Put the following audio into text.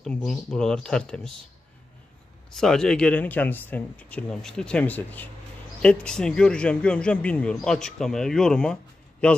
Buralar tertemiz. Sadece EGR'nin kendisi kirlenmişti. Temizledik. Etkisini göreceğim görmeyeceğim bilmiyorum. Açıklamaya, yoruma.